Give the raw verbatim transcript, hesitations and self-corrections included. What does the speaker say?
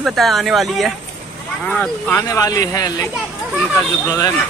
बताया आने वाली है। हाँ, आने वाली है, लेकिन उनका जो ब्रदर है ना।